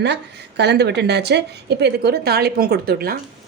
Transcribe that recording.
கலந்து விட்டுண்டாச்சு. இப்போ இதுக்கு ஒரு தாளிப்பும் கொடுத்துடலாம்.